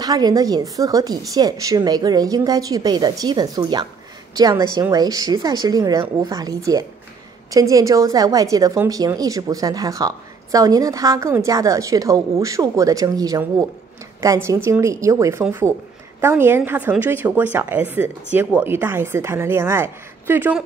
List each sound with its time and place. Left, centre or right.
0.0 s a woman's voice: centre